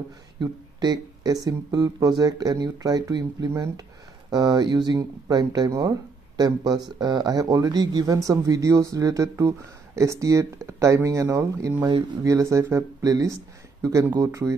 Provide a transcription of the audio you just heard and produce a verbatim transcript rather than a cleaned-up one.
You take a simple project and you try to implement uh, using PrimeTime or Tempus. Uh, I have already given some videos related to S T A timing and all in my V L S I Fab playlist. You can go through it.